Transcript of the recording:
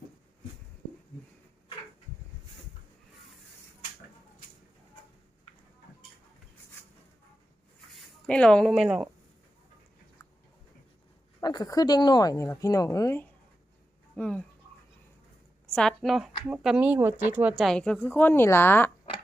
ไม่ลองลูกไม่ลอง มันก็คือเด็กน้อยนี่ล่ะพี่น้องเอ้ย สัตว์เนาะมันก็มีหัวจิตหัวใจก็คือคนนี่ล่ะ